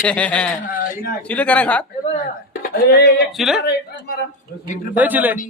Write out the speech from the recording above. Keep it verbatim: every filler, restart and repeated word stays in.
चिले करा खात चिले ए चिले.